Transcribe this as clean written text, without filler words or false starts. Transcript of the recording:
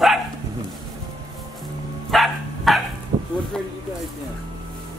So what grade are you guys in?